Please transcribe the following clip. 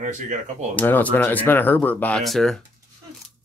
I see you got a couple of. I know it's been a Herbert box here.